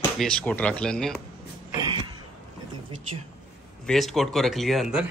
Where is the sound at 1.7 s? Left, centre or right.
Centre.